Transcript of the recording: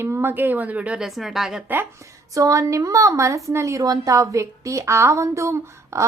ನಿಮಗೆ ಈ ಒಂದು ವಿಡಿಯೋ ರೆಸೊನೇಟ್ ಆಗುತ್ತೆ. ಸೊ ನಿಮ್ಮ ಮನಸ್ಸಿನಲ್ಲಿ ಇರುವಂತಹ ವ್ಯಕ್ತಿ ಆ ಒಂದು